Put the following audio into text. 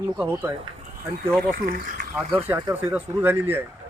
निवडणुका होत आहे आणि तेव्हापासून आदर्श आचारसंहिता सुरू झालेली आहे.